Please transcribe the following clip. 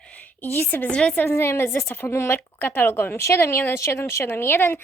I dziś sobie zrecenzujemy zestaw o numerku katalogowym 71771.